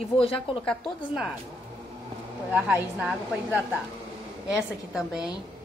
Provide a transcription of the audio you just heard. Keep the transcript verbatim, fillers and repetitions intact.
E vou já colocar todas na água. A raiz na água para hidratar. Essa aqui também.